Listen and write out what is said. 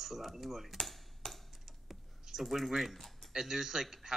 For that anyway. It's a win-win. And there's like how.